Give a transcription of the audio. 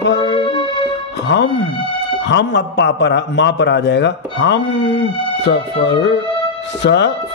हम अब पा पर माँ पर आ जाएगा, हम सफर।